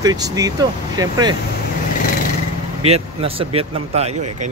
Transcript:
Streets dito. Siyempre, nasa Vietnam tayo eh.